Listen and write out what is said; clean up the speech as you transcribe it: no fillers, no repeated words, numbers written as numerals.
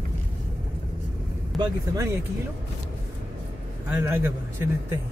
باقي 8 كيلو على العقبة عشان ننتهي.